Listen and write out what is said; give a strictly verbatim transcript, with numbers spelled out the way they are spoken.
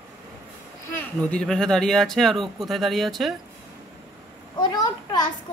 হ্যাঁ। নদীর পাশে দাঁড়িয়ে আছে। আর ও কোথায় দাঁড়িয়ে আছে? ও রোড ক্রস।